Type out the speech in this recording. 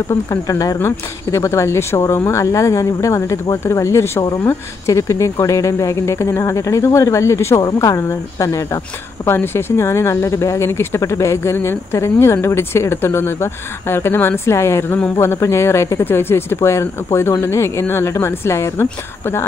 ഇപ്പം കണ്ടിട്ടുണ്ടായിരുന്നു ഇതേപോലത്തെ വലിയ ഷോറൂം. അല്ലാതെ ഞാൻ ഇവിടെ വന്നിട്ട് ഇതുപോലത്തെ ഒരു വലിയൊരു ഷോറൂം, ചെരുപ്പിന്റെയും കുടയുടെയും ബാഗിന്റെയൊക്കെ ഞാൻ ആദ്യമായിട്ടാണ് ഇതുപോലൊരു വലിയൊരു ഷോറൂം കാണുന്നത് തന്നെ കേട്ടോ. അപ്പോൾ അതിനുശേഷം ഞാൻ നല്ലൊരു ബാഗ്, എനിക്ക് ഇഷ്ടപ്പെട്ട ബാഗ് തന്നെ ഞാൻ തിരഞ്ഞ് കണ്ടുപിടിച്ച് എടുത്തുകൊണ്ട് വന്നു. ഇപ്പോൾ അയാൾക്ക് എന്നെ മനസ്സിലായായിരുന്നു. മുമ്പ് വന്നപ്പോൾ ഞാൻ റേറ്റൊക്കെ ചോദിച്ച് വെച്ചിട്ട് പോയതുകൊണ്ട് തന്നെ എന്നെ നല്ലതായിട്ട് മനസ്സിലായായിരുന്നു. അപ്പോൾ.